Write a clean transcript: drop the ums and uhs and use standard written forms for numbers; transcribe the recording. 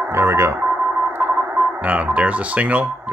There we go. Now there's the signal.